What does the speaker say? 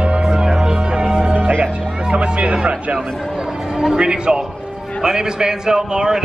I got you. Come with me to the front, gentlemen. Greetings all. My name is Vanzel Marr, and